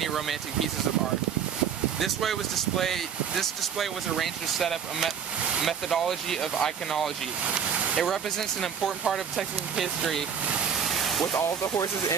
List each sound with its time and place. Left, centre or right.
0.0 s speech: centre
2.0 s speech: centre
8.8 s speech: centre
11.0 s vehicle: centre
11.3 s speech: left